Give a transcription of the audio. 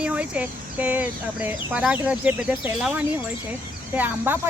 હોય છે કે આપણે પરાગરજ જે બધે ફેલાવાની હોય છે તે આંબા પર.